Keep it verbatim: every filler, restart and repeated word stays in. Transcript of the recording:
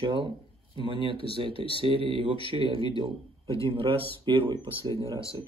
Монет из этой серии. И вообще я видел один раз, первый и последний раз эту.